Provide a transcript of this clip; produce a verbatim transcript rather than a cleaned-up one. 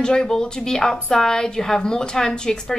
Enjoyable to be outside. You have more time to experience.